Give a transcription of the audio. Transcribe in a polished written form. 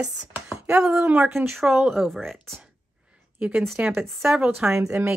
You have a little more control over it. You can stamp it several times and make